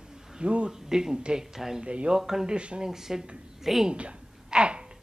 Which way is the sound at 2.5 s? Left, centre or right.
Right.